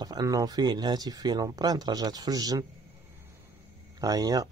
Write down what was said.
انه فيه الهاتف فيه l'empreinte، راه جات في الجنب، ها هي.